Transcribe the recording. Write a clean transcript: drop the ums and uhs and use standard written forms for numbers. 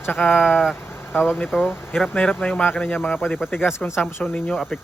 Tsaka tawag nito, hirap na hirap na yung makina niya, mga padi. Pati gas consumption ninyo.